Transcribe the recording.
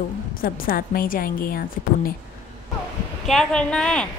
सब साथ में ही जाएंगे यहाँ से पुणे। क्या करना है?